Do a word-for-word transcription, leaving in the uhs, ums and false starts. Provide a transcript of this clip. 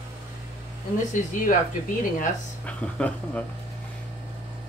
And this is you after beating us.